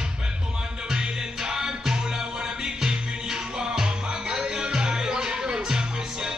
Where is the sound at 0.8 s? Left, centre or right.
Right.